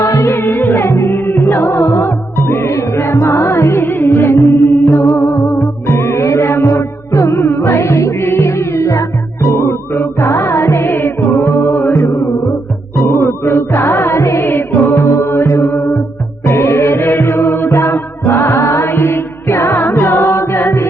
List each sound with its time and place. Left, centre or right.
0.0 s music: left